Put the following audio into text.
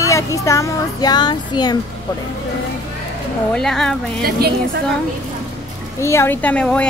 Y aquí estamos ya siempre. Hola, permiso. Y ahorita me voy.